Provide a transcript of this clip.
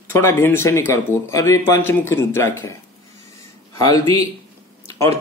थोड़ा भीमसेनी कर्पूर और ये पंचमुखी रुद्राक्ष है, हल्दी और।